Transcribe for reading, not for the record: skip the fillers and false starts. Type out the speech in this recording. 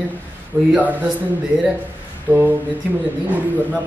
कोई 8-10 दिन देर है तो मेथी मुझे नहीं मिली, वरना।